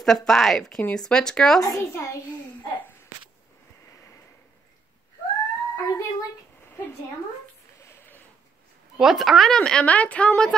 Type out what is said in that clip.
The 5. Can you switch, girls? Okay, sorry. Are they like pajamas? What's on them, Emma? Tell them what's